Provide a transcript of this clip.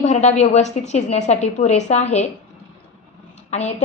भरडा व्यवस्थित शिजण्यासाठी पुरेसा आहे. आणि.